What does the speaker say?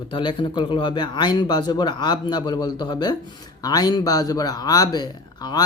তাহলে এখানে কলকলা হবে আইন বা জবর আব না বলে বলতে হবে আইন বা জবর আবে।